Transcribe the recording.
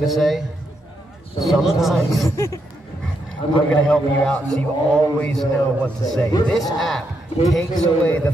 To say? Sometimes I'm going to help you out so you always know what to say. This app takes away the